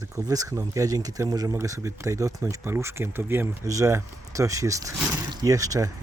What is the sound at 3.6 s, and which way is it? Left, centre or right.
Speech, right.